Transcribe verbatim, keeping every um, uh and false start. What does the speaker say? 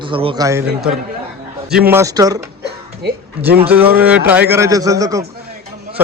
सर्व काय आहे. नंतर जिम मास्टर, जिमचं जर ट्राय करायचं असेल तर क-.